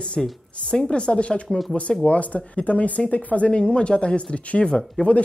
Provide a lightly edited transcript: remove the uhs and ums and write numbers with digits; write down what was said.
Sem precisar deixar de comer o que você gosta e também sem ter que fazer nenhuma dieta restritiva? Eu vou deixar